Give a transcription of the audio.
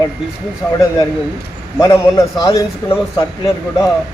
Dismiss అవ్వడం జరిగింది. మనం మొన్న సాధించుకున్నాము సర్క్యులర్ కూడా.